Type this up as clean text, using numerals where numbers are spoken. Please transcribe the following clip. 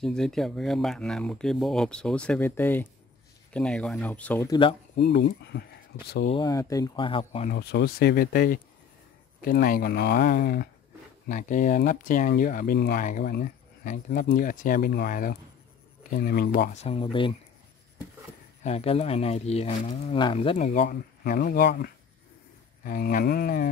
Xin giới thiệu với các bạn là một cái bộ hộp số CVT. Cái này gọi là hộp số tự động cũng đúng. Hộp số tên khoa học gọi là hộp số CVT. Cái này của nó là cái nắp che nhựa ở bên ngoài các bạn nhé. Đấy, cái nắp nhựa che bên ngoài thôi. Cái này mình bỏ sang một bên. Cái loại này thì nó làm rất là gọn, ngắn gọn, ngắn.